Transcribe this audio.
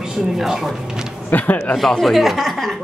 That's also you.